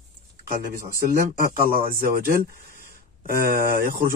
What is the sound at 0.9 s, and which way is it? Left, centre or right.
Speech, right.